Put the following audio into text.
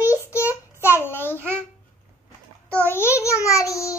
इसके सेल नहीं है। तो ये थी हमारी।